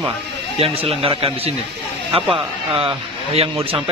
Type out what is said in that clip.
Yang diselenggarakan di sini. Apa yang mau disampaikan?